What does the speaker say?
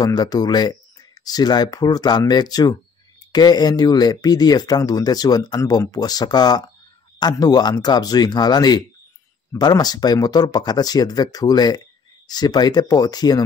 La tur leh silai phur tlan mek chu KNU leh PDF tangdun te chuan an bomb puah sak a, a hnuah an kap zui nghal a ni. Burma sipai motor pakhat a chhiat vek thu leh sipai te pawh thi an.